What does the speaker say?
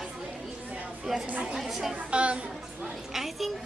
You guys have anything to say? I think.